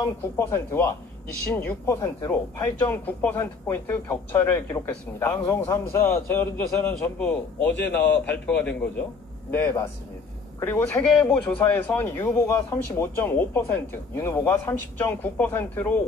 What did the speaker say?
9%와 26%로 8.9%포인트 격차를 기록했습니다. 방송 3사 여론조사는 전부 어제 나와 발표가 된 거죠? 네, 맞습니다. 그리고 세계일보 조사에선 유 후보가 35.5%, 윤 후보가 30.9%로